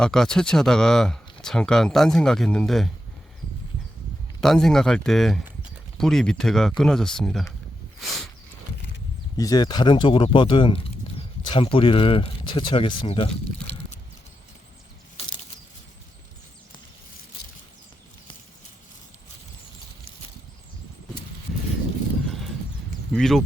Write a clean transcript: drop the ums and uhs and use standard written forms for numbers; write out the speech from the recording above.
아까 채취하다가 잠깐 딴 생각했는데 딴 생각할 때 뿌리 밑에가 끊어졌습니다. 이제 다른 쪽으로 뻗은 잔뿌리를 채취하겠습니다. 위로.